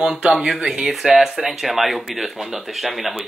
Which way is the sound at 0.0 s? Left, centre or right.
Centre.